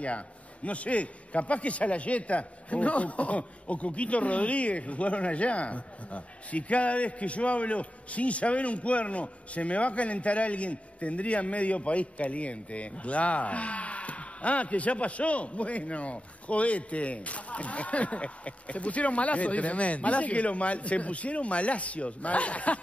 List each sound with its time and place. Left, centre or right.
0.7 s a man's voice: left